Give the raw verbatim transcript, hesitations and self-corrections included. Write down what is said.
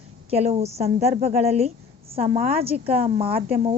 ಕೆಲವು ಸಂದರ್ಭಗಳಲ್ಲಿ ಸಾಮಾಜಿಕ ಮಾಧ್ಯಮವು.